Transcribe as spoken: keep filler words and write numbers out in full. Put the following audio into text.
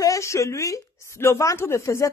Chez lui, le ventre me faisait.